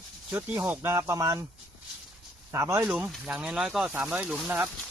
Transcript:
ชุดที่ 6 นะครับ ประมาณ 300 หลุม อย่างน้อยๆก็ 300 หลุมนะครับ